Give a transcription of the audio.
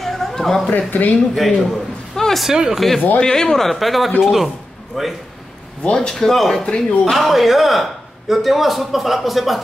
Tomar pré-treino com... Não, é seu. Tem aí, Muralha? Pega lá que eu te dou. Oi? Vodka, pré-treino e ovo. Amanhã eu tenho um assunto pra falar com você.